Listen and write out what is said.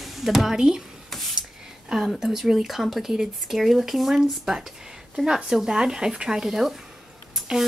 The body, those really complicated, scary looking ones, but they're not so bad. I've tried it out.